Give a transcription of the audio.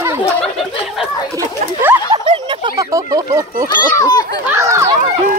No.